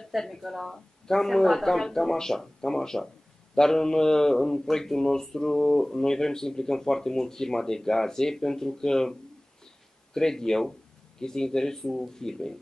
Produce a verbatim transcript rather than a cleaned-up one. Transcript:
Termică la Cam, cam, cam așa, cam așa. Dar în, în proiectul nostru noi vrem să implicăm foarte mult firma de gaze, pentru că cred eu că este interesul firmei.